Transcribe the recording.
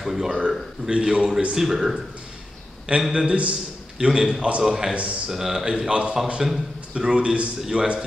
To your radio receiver. And this unit also has AV out function through this USB.